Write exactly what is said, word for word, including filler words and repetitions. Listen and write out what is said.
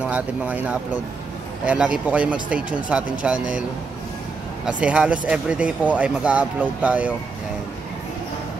Ng ating mga ina-upload. Kaya lagi po kayo mag-stay tuned sa ating channel. Kasi halos everyday po ay mag-a-upload tayo. Yan.